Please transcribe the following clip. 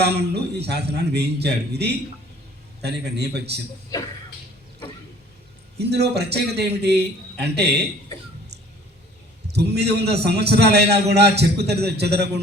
బ్రాహ్మణులు ఈ శాసనాన్ని వేయించాడు. ఇది తన యొక్క నేపథ్యం. ఇందులో ప్రత్యేకత ఏమిటి అంటే 900 సంవత్సరాలైనా కూడా చెక్కు చెదరకుండా.